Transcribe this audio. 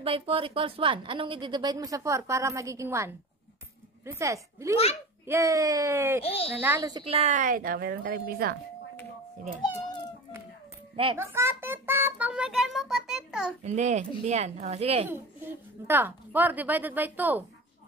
By 4 equals 1. Anong i-divide mo sa 4 para magiging 1? Princess, bilis! Yay! Nanalo si Clyde. Oh, meron ka rin piso. Sige. Next. Baka tita, pamigay mo pa tito. Hindi, hindi yan. Oh, sige. Ito, 4 divided by 2.